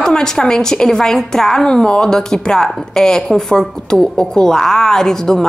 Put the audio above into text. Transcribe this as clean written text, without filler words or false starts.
Automaticamente ele vai entrar num modo aqui pra conforto ocular e tudo